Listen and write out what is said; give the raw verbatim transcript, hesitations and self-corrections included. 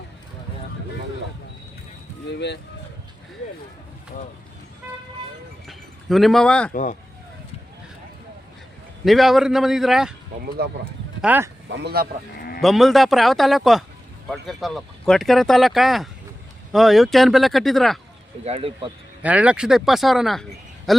ಇವು ನಿಮ್ಮವ? ಹಾಂ. ನೀವು ಯಾವರಿಂದ ಬಂದಿದ್ದೀರಾ? ಬೊಮ್ಮಲ್ದಾಪುರ. ಹಾಂ? ಬೊಮ್ಮಲ್ದಾಪುರ. ಬೊಮ್ಮಲ್ದಾಪುರ ಯಾವ ತಾಲೂಕು? ಕೊರಟಗೆರೆ ತಾಲೂಕು. ಕೊರಟಗೆರೆ ತಾಲೂಕಾ? ಹಾಂ, ಇವಕ್ಕೇನು ಬೆಲೆ ಕಟ್ಟಿದ್ರಾ? ಈಗ ಎರಡು ಇಪ್ಪತ್ತು. ಎರಡು ಲಕ್ಷದ ಇಪ್ಪತ್ತು ಸಾವಿರನಾ? ಅಲ್ಲಿ.